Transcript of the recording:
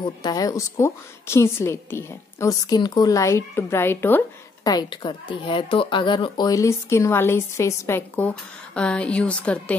होता है उसको खींच लेती है और स्किन को लाइट, ब्राइट और टाइट करती है। तो अगर ऑयली स्किन वाले इस फेस पैक को यूज करते